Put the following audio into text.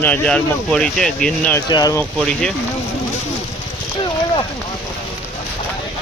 ગિરનાર ચાર મગફળી છે, ગિરનાર ચાર મગફળી છે.